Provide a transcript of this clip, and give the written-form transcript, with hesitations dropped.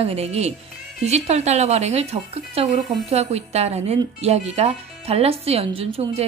중앙은행이 디지털 달러 발행을 적극적으로 검토하고 있다라는 이야기가 달라스 연준 총재